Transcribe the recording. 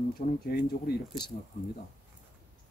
저는 개인적으로 이렇게 생각합니다.